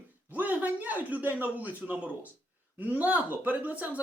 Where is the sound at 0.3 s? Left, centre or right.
Right.